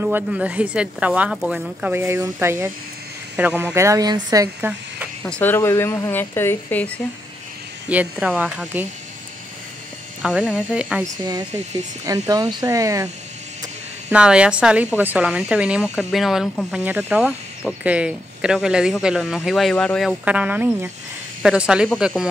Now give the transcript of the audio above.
Lugar donde dice él trabaja, porque nunca había ido a un taller, pero como queda bien cerca, nosotros vivimos en este edificio y él trabaja aquí. A ver, en ese, ay, sí, en ese edificio. Entonces, nada, ya salí porque solamente vinimos que él vino a ver a un compañero de trabajo, porque creo que le dijo que nos iba a llevar hoy a buscar a una niña. Pero salí porque como